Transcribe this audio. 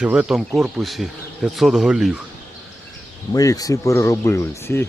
В этом корпусі 500 голів. Ми їх всі переробили, всі.